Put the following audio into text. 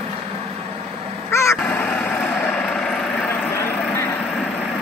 (no speech)